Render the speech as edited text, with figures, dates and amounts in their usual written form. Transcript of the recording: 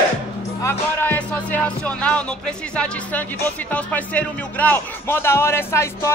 Agora é só ser racional, não precisa de sangue, vou citar os parceiros mil grau. Mó da hora essa história.